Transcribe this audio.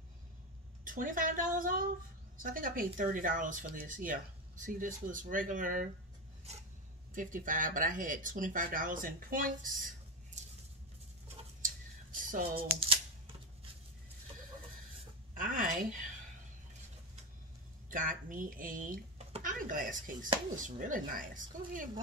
$25 off. So I think I paid $30 for this. Yeah. See, this was regular 55, but I had $25 in points. So I got me a eyeglass case. It was really nice. Go ahead.